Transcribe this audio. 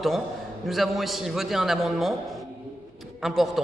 Nous avons aussi voté un amendement important.